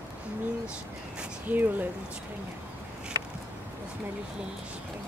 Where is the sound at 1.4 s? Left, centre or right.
Right.